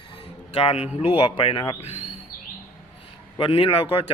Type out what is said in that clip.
การรั่วออกไปนะครับ วันนี้เราก็จะ